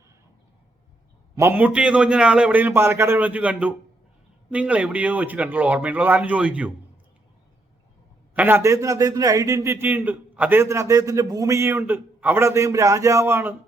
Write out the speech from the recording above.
മമ്മൂട്ടി എന്ന് പറഞ്ഞ ഒരാളെ എവിടെയെങ്കിലും പാലക്കാട് വെച്ച് കണ്ടു, നിങ്ങൾ എവിടെയോ വെച്ച് കണ്ടുള്ള ഓർമ്മയുണ്ടോ ആരും ചോദിക്കൂ. കാരണം അദ്ദേഹത്തിന് അദ്ദേഹത്തിന്റെ ഐഡന്റിറ്റി ഉണ്ട്, അദ്ദേഹത്തിന് അദ്ദേഹത്തിന്റെ ഭൂമികയുണ്ട്, അവിടെ അദ്ദേഹം രാജാവാണ്.